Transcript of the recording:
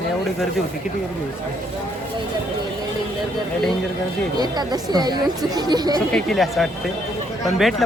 एवढी गर्दी होती, किती गर्दी होती? डेंजर गर्दी आहे. एकादशी येऊन चुकी. चुकी केली असं वाटते, पण भेटलं.